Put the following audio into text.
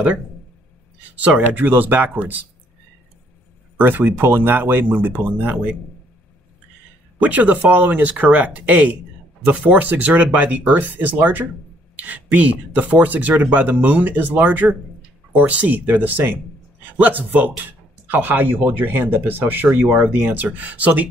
Other. Sorry, I drew those backwards. Earth will be pulling that way, moon will be pulling that way. Which of the following is correct? A, the force exerted by the Earth is larger. B, the force exerted by the moon is larger. Or C, they're the same. Let's vote. How high you hold your hand up is how sure you are of the answer. So the